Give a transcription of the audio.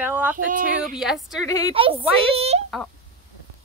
Fell off the tube yesterday twice. Oh.